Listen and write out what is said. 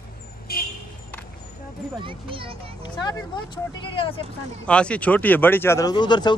साहब, बहुत छोटी जी आसिया पसंद की। आसिया छोटी है, बड़ी चादर उधर से।